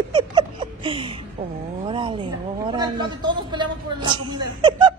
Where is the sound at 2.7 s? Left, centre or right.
Centre.